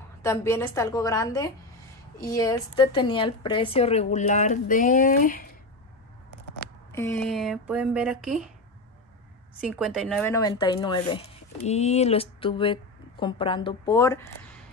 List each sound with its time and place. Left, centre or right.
0.2 s a woman's voice: centre; by 5.5 s left
6.9 s speech: centre
9.6 s speech: centre